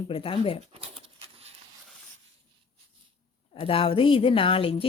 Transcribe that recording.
இப்படி தான் வரும். அதாவது இது 4 இன்ச்சு.